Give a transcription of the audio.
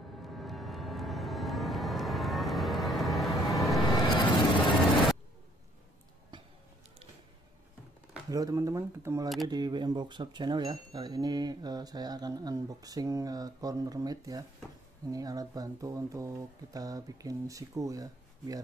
Halo teman-teman, ketemu lagi di WM Workshop Channel ya. Kali ini saya akan unboxing Cornermate ya. Ini alat bantu untuk kita bikin siku ya, biar